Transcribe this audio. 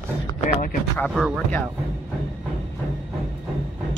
I got like a proper workout.